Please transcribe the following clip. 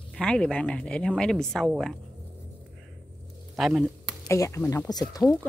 Hái đi bạn nè, để nó mấy nó bị sâu bạn. Tại mình không có xịt thuốc.